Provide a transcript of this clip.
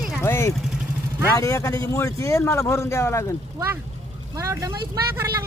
होय, गाडी एखाद्याची मुळची मला भरून द्यावं लागेल. वा, मला वाटलं मग माया करायला.